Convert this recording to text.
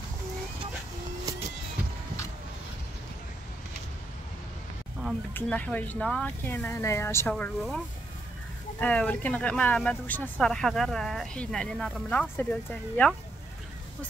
بدلنا حوايجنا، كاين هنايا shower room، ولكن غير ما دوشنا الصراحة، غير حيدنا علينا الرملة سبيل حتى هي.